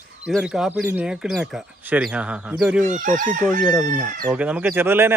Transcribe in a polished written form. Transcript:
ഇതൊരു കാപ്പിടി നേക്കിനക്ക. ശരി. ഇതൊരു തൊപ്പിക്കോഴിയുടെ കുഞ്ഞാണ്. ഓക്കെ, നമുക്ക് ചെറുതിലെ.